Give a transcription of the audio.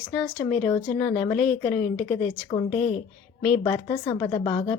కృష్ణాష్టమి రోజున నెమలి ఈకను ఇంటికి తెచ్చుకుంటే మీ భర్త సంపద బాగా